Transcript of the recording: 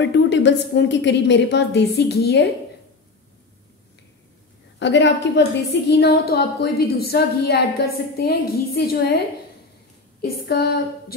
2 tablespoon के करीब मेरे पास देसी घी है। अगर आपके पास देसी घी ना हो तो आप कोई भी दूसरा घी ऐड कर सकते हैं। घी से जो है इसका जो